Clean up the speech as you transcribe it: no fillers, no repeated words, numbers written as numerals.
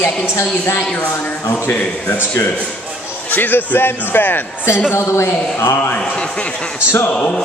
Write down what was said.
I can tell you that, Your Honor. Okay, that's good. She's a Sens fan. Sens all the way. All right. So,